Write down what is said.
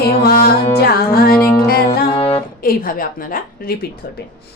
যাহার খেলা, এইভাবে আপনারা রিপিট ধরবেন।